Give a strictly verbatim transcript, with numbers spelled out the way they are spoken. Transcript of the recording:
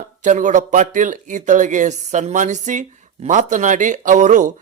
ಚನ್ನಗೌಡ ಪಾಟೀಲ್ ಈತಳಿಗೆ ಸನ್ಮಾನಿಸಿ ಮಾತನಾಡಿ ಅವರು.